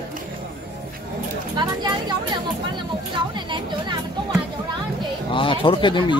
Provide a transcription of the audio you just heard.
Và tham gia cái gấu này là một anh là một gấu này ném chỗ nào mình có quà chỗ đó anh chị. 아, 저렇게 되면.